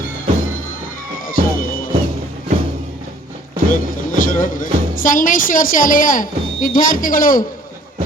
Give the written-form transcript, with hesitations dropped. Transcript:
ಸಂಗಮೇಶ್ವರ್ ಶಾಲೆಯ ವಿದ್ಯಾರ್ಥಿಗಳು.